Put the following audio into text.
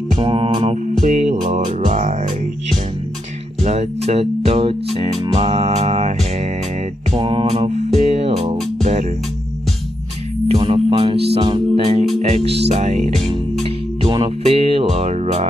Wanna feel alright, lots of thoughts in my head. Wanna feel better. Wanna find something exciting. Wanna feel alright.